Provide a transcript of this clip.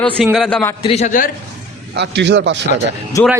সিঙ্গেলের দাম 38,000। 38,500 টাকা। জোড়ায়।